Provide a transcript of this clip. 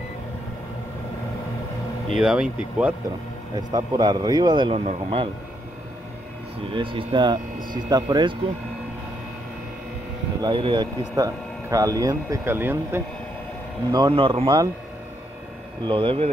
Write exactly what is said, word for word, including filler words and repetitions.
Y da veinticuatro. Está por arriba de lo normal. Si ves, si está, si está fresco. El aire de aquí está caliente, caliente. No normal. Lo debe de